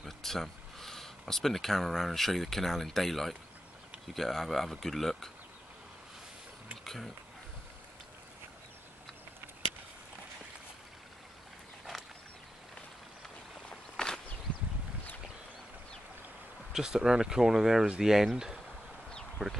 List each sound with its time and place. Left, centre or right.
0.0 s speech: centre
13.7 s a sound: left
16.7 s speech: centre
19.4 s speech: right